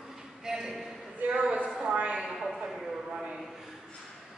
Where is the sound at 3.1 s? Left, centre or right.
Centre.